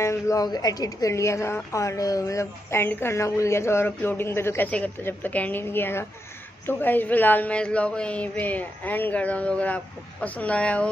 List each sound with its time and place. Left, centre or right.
0.0 s speech: left
0.4 s a woman's voice: left
4.6 s a woman's voice: centre